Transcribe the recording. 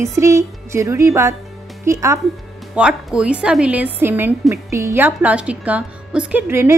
तीसरी ज़रूरी बात कि आप पॉट कोई सा भी लें, सीमेंट, मिट्टी या प्लास्टिक का, उसके ड्रेनेज।